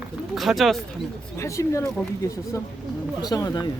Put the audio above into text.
카자흐스탄에 가서. 80년을 거기 계셨어? 불쌍하다. 얘.